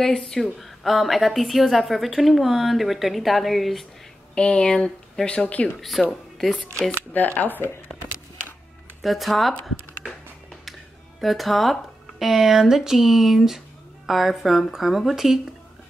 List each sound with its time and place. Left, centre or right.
0.0 s a woman's voice: centre
4.4 s speech: centre
5.8 s a woman's voice: centre
7.1 s speech: left
9.0 s a woman's voice: centre
10.0 s music: centre
11.1 s a woman's voice: centre